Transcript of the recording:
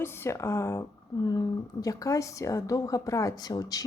Якась довга праця.